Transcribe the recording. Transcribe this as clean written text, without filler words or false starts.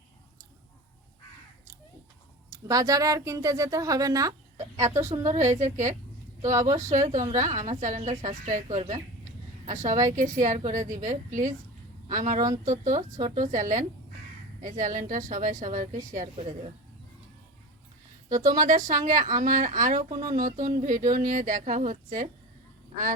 বাজারে আর কিনতে যেতে হবে না, এত সুন্দর হয়েছে কেক। তো অবশ্যই তোমরা আমার চ্যানেলটা সাবস্ক্রাইব করবে আর সবাইকে শেয়ার করে দিবে প্লিজ। আমার অন্তত ছোট চ্যানেল, এই চ্যানেলটা সবাই সবাইকে শেয়ার করে দেবে। তো তোমাদের সঙ্গে আমার আরও কোনো নতুন ভিডিও নিয়ে দেখা হচ্ছে। আর।